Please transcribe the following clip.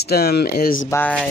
System is by